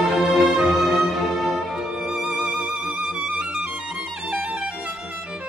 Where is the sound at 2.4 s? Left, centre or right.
Right.